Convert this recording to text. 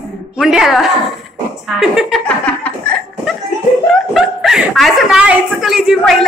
मुंडी हलवा. असं नाही, चुकली जी पहिलं.